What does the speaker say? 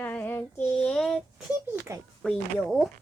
여기에 TV가 있고요.